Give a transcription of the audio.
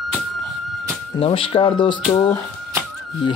नमस्कार दोस्तों, ये।